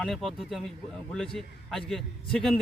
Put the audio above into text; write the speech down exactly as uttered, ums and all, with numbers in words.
পদ্ধতি আমি বলেছি। আজকে সেখান।